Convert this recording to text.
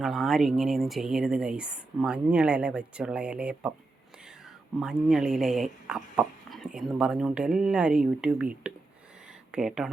നിങ്ങളാരും ഇങ്ങനെയൊന്നും ചെയ്യരുത് ഗൈസ്. മഞ്ഞളില വെച്ചുള്ള ഇലയപ്പം, മഞ്ഞളില അപ്പം എന്നും പറഞ്ഞുകൊണ്ട് എല്ലാവരും യൂട്യൂബിൽ ഇട്ട് കേട്ടോ.